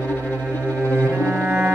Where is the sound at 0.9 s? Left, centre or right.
Right.